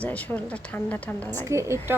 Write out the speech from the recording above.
যায়, শরীরটা ঠান্ডা ঠান্ডা লাগে। এই।